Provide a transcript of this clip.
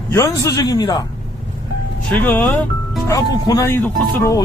연수 중입니다. 지금 조금 고난이도 코스로.